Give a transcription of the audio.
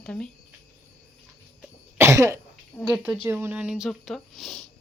आता मी घेतो जेवण आणि झोपतो.